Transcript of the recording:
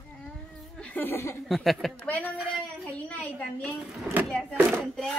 Bueno, mira, mi Angelina, y también le hacemos entrega.